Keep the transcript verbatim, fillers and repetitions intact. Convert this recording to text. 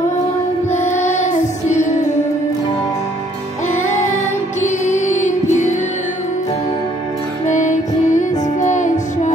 Bless you and keep you. Make His face shine.